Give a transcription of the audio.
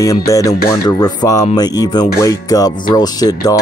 In bed and wonder if I'ma even wake up. Real shit, dog.